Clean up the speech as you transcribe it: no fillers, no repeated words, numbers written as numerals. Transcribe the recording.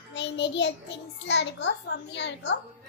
நிறைய திங்ஸ்லாம் இருக்கும், செம்மையாக இருக்கும்.